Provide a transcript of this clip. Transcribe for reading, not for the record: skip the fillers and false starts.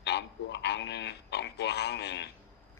สามตัวหางหนึ่ง สองตัวหางหนึ่ง